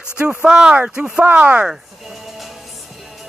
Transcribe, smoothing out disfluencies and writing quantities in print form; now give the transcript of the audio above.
It's too far, too far.